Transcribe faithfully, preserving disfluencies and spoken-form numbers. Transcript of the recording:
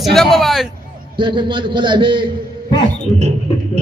Shi dan ba ai. Dogon Manu Kwalabe.